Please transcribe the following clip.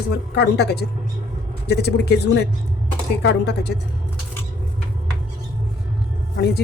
वर काढून टाकायचे, जे त्याचे बुडके जून आहेत ते काढून टाकायचे आणि जी.